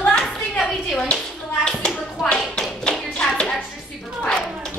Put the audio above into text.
The last thing that we do, and this is the last super quiet thing, keep your taps extra super quiet.